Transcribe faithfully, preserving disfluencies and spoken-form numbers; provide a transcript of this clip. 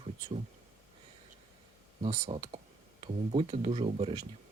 Цю насадку. Тому будьте дуже обережні.